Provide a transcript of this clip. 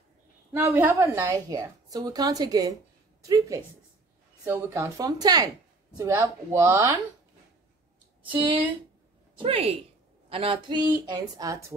Now we have a 9 here. So we count again 3 places. So we count from 10. So we have 1, 2, 3. And our 3 ends at